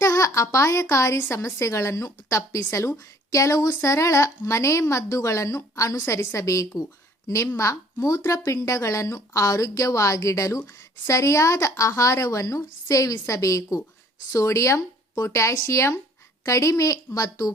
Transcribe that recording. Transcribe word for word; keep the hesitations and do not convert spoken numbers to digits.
ಇಂತಹ ಅಪಾಯಕಾರಿ ಸಮಸ್ಯೆಗಳನ್ನು ತಪ್ಪಿಸಲು ಕೆಲವು ಸರಳ ಮನೆಮದ್ದುಗಳನ್ನು ಅನುಸರಿಸಬೇಕು. ನಿಮ್ಮ ಮೂತ್ರಪಿಂಡಗಳನ್ನು ಆರೋಗ್ಯವಾಗಿಡಲು ಸರಿಯಾದ ಆಹಾರವನ್ನು ಸೇವಿಸಬೇಕು. ಸೋಡಿಯಂ, ಪೊಟ್ಯಾಸಿಯಂ ಕಡಿಮೆ ಮತ್ತು.